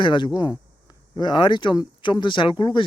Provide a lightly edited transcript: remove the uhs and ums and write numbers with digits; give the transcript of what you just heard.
해가지고 알이 좀 더 잘 굵어지.